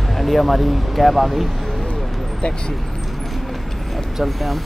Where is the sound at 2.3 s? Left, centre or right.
Left.